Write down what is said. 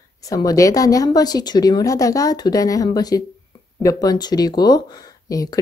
그래서 뭐 4단에 한 번씩 줄임을 하다가 2단에 한 번씩 몇 번 줄이고, 예,